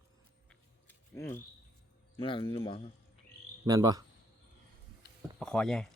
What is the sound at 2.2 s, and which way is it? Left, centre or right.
Speech, left.